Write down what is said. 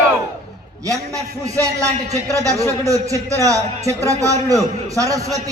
MF Hussain లాంటి చిత్ర దర్శకుడు, చిత్రకారుడు, సరస్వతి.